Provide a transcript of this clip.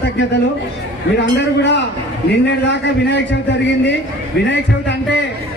కృతజ్ఞతలు. మీరందరూ కూడా నిన్నటి దాకా వినాయక చవితి జరిగింది. వినాయక చవితి అంటే